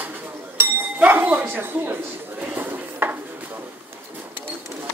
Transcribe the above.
Туловище, туловище.